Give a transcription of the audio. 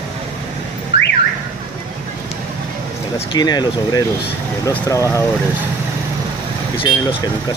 Esta es la esquina de los obreros, de los trabajadores. Aquí se ven los que nunca